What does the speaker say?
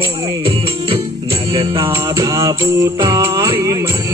ನಗತಾದ ಭೂತಾಯಿ.